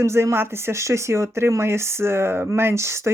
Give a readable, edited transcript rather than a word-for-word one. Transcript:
Займатися, щось і отримає з менш.